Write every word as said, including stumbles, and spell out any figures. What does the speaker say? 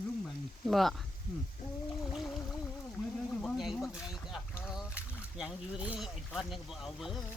ลุงมัน บ่ บักใหญ่บักใหญ่ก็ ยังอยู่ดิไอ้ทอนยังบ่เอาเบอร์